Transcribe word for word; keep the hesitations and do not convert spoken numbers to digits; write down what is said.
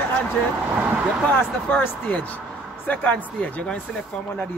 Andre, you pass the first stage. Second stage, you're going to select from one of these.